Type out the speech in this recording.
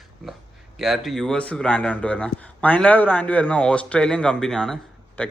ഉണ്ടോ? Garrett US ബ്രാൻഡാണ് വരുന്നത്. മൈൻലാബ് ബ്രാൻഡ് വരുന്ന ഓസ്ട്രേലിയൻ കമ്പനിയാണ്.